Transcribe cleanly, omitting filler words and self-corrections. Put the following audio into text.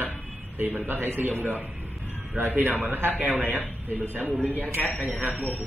Thì mình có thể sử dụng được. Rồi khi nào mà nó hết keo này á thì mình sẽ mua miếng dán khác cả nhà ha, mua.